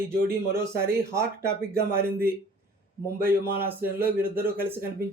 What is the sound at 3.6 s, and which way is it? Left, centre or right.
Speech, centre.